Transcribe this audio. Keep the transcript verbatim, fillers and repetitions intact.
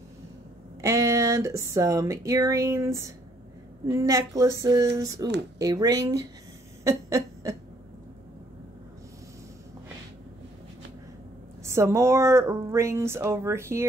And some earrings, necklaces, ooh, a ring. Some more rings over here.